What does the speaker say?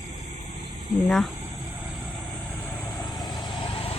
นี่เนาะ